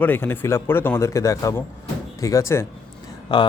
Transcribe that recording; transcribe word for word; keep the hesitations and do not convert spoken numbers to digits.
এখানে fill up করে তোমাদেরকে দেখাবো, ঠিক আছে?